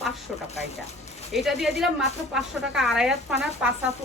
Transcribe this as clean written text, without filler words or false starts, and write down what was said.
500 টাকা। এটা দিয়ে দিলাম মাত্র 500 টাকা। 2.5 হাত পানার 5 হাত।